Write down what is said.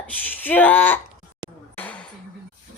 Що?